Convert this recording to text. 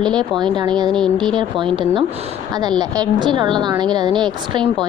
ഉള്ളിലെ പോയിന്റ് ആണെങ്കിൽ അതിനെ ഇൻറ്റീരിയർ പോയിന്റ് എന്നും, അതല്ല എഡ്ജിലുള്ളതാണെങ്കിൽ അതിനെ എക്സ്ട്രീം പോയിന്റ്.